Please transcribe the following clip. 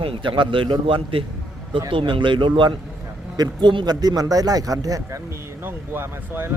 ของจังหวัดเลยล้วนๆติรถตู้เมืองเลยล้วนๆเป็นกลุ่มกันที่มันได้ไล่คันแท้ กันมีน้องบัวมาซอยแล้ว